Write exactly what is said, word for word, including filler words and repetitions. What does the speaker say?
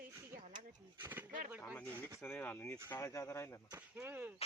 इतकी घ्यावं लागत. गडबड. आम्हाला मिक्स नाही झालं, नीट काळा जादा राहिला ना. हम्म.